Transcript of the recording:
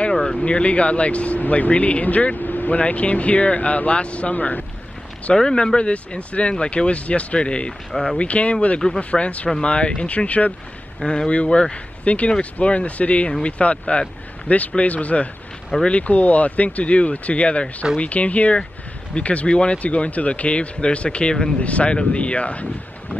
Or nearly got like really injured when I came here last summer. So I remember this incident like it was yesterday. We came with a group of friends from my internship, and we were thinking of exploring the city, and we thought that this place was a really cool thing to do together. So we came here because we wanted to go into the cave. There's a cave in the side of the